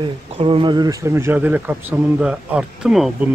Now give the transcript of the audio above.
Koronavirüsle mücadele kapsamında arttı mı bunlar?